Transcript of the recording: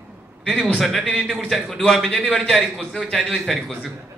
Riri busana n'irindi gutya, ariko ntiwamenya niba ryarikozeho cyangwa niba ritarikozeho.